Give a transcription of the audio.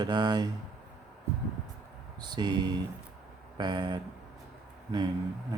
ได้ 4 8 1นะ